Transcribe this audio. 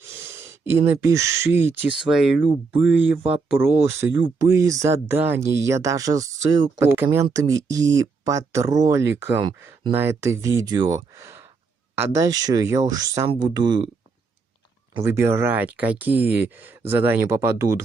И напишите свои любые вопросы, любые задания. Я даже ссылку под комментами и под роликом на это видео. А дальше я уж сам буду выбирать, какие задания попадут.